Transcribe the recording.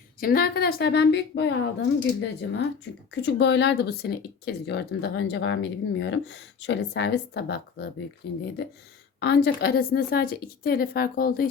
Şimdi arkadaşlar ben büyük boy aldım güllacımı. Çünkü küçük boylar da bu sene ilk kez gördüm. Daha önce var mıydı bilmiyorum. Şöyle servis tabaklığı büyüklüğündeydi. Ancak arasında sadece 2 TL fark olduğu